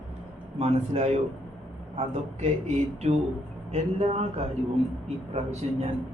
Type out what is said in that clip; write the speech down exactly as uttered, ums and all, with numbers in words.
മനസ്സിലായോ? അതൊക്കെ ഏറ്റു. എല്ലാ കാര്യവും ഇപ്രാവശ്യം ഞാൻ.